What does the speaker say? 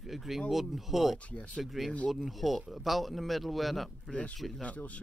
green wooden hut. Right, yes, it's a green wooden hut about in the middle where that bridge is.